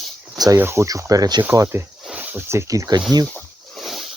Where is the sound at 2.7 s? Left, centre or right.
Right.